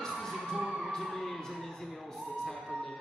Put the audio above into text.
Just as important to me as anything else that's happened in